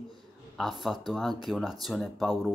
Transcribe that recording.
Ha fatto anche un'azione paurosa.